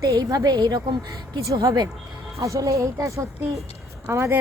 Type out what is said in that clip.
এইভাবে এইরকম কিছু হবে, আসলে এইটা সত্যি আমাদের।